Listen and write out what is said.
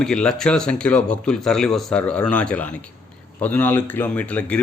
లక్షల సంఖ్యలో భక్తులు తరలివస్తారు అరుణాచలానికి. 14 కిలోమీటర్ల గిరి.